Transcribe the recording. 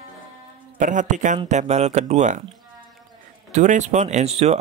Perhatikan tabel kedua. To respond and show.